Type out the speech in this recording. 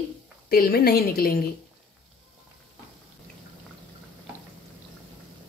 तेल में नहीं निकलेंगे।